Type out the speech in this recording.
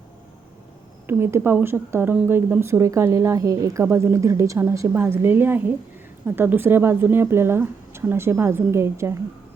तुम्ही ते पाहू शकता, रंग एकदम सुरेख आलेला आहे. एका बाजूने धिरडे छान असे भाजलेले आहे. आता दुसऱ्या बाजूने आपल्याला छान असे भाजून घ्यायचे आहे.